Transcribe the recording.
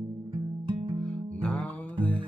Now.